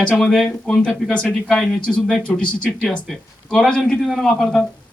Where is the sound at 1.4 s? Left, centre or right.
Centre.